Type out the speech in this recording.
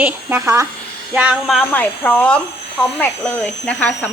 นะคะ ยางมาใหม่พร้อมแม็กเลยนะคะ